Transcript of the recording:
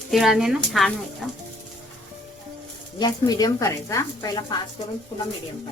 तिळाने ना छान होतं. गॅस मीडियम करायचा, पहिला फास्ट करून पुन्हा मीडियम करायचा.